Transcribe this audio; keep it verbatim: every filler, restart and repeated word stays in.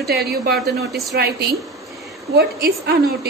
Tell you about the notice writing. What is a notice?